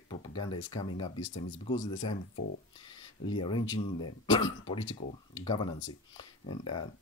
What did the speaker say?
Propaganda is coming up this time is because it's the time for rearranging the political governance, and